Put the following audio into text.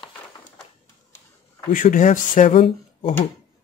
We should have 7 ohm.